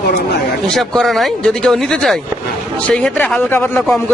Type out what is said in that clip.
হিসাব করা নাই। যদি কেউ নিতে চায় সেই ক্ষেত্রে হালকা পাতলা কম।